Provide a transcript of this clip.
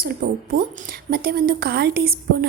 ಸ್ವಲ್ಪ ಉಪ್ಪು ಮತ್ತು ಒಂದು 1/4 ಟೀ ಸ್ಪೂನ್.